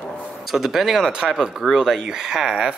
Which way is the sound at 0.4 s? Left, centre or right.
Centre.